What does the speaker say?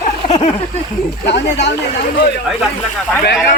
जाऊ दे, जाऊ दे, जाऊ दे.